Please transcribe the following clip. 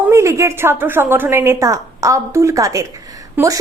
আওয়ামী লীগের ছাত্র সংগঠনের নেতা আব্দুল কাদের।